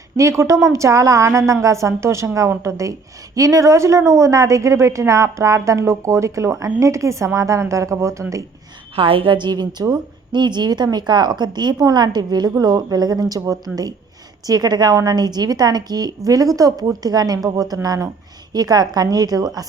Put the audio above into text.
నీ కుటుంబం చాలా ఆనందంగా సంతోషంగా ఉంటుంది. ఇన్ని రోజులు నువ్వు నా దగ్గర పెట్టిన ప్రార్థనలు, కోరికలు అన్నిటికీ సమాధానం దొరకబోతుంది. హాయిగా జీవించు. నీ జీవితం ఇక ఒక దీపం లాంటి వెలుగులో వెలుగరించబోతుంది. చీకటిగా ఉన్న నీ జీవితానికి వెలుగుతో పూర్తిగా నింపబోతున్నాను. ఇక కన్నీరు.